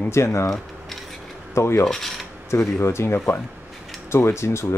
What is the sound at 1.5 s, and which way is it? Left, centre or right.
Filing, left.